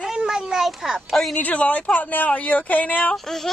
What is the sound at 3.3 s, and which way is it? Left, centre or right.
Speech, centre.